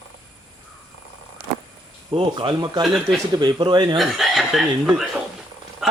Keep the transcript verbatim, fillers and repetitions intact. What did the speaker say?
ഓ, കാൽമക്കാലിനെടുത്ത് വെച്ചിട്ട് പേപ്പർ വായനയാണ്. ഇവിടെ തന്നെ ഉണ്ട്.